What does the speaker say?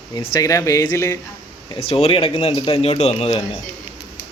Instagram പേജിൽ story കിടക്കുന്ന കണ്ടിട്ട് ഇങ്ങോട്ട് വന്നത് തന്നെ.